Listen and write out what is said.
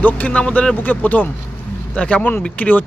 দক্ষিণ দামোদরের বুকে প্রথম, তা কেমন বিক্রি হচ্ছে?